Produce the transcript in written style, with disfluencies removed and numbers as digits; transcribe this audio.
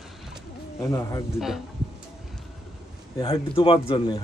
না, হাড্ডি দাও। এই হাড্ডি তোমার জন্য।